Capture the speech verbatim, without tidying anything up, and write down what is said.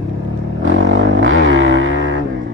(no speech)